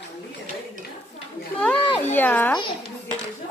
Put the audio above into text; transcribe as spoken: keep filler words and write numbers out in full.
Ah, ja.